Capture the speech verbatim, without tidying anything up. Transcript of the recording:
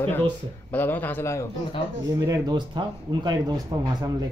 दोस्त से। बता दो कहाँ से लाए हो? तुम बताओ। ये मेरा एक दोस्त था, उनका एक दोस्त था, वहाँ से हम।